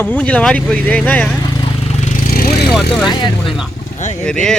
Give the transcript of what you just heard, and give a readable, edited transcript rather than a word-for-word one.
மூஞ்சில வாடி போயிதே, என்னயா? மூடிங்க ஒருத்தன் வச்சு மூடினா. சரி.